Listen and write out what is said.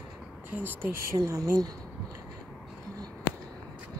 Train station namin.